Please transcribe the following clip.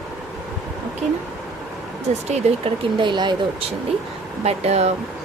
ఓకేనా? జస్ట్ ఏదో ఇక్కడ కింద ఇలా ఏదో వచ్చింది, బట్.